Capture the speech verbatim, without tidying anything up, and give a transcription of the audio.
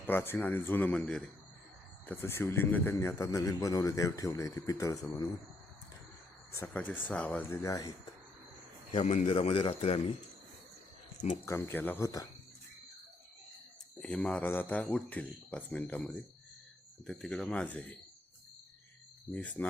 प्राचीन आणि जुनं मंदिर आहे. त्याचं शिवलिंग त्यांनी आता नवीन बनवलं, त्यावर ठेवलं आहे ते पितळचं म्हणून. सकाळचे सहा वाजलेले आहेत. ह्या मंदिरामध्ये रात्री आम्ही मुक्काम केला होता. हे महाराज आता उठतील एक पाच मिनिटामध्ये. ते तिकडं माझे आहे. मी स्नान.